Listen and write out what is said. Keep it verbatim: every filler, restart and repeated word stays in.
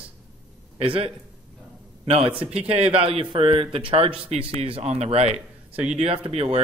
Is it? No. No, it's the P K A value for the charged species on the right. So you do have to be aware.